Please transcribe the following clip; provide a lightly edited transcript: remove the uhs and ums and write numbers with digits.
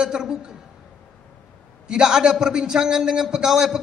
Terbuka. Tidak ada perbincangan dengan pegawai-pegawai.